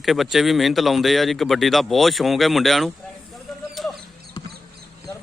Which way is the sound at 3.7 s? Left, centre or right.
Centre.